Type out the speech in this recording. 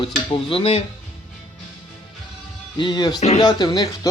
Ці повзуни і вставляти в них.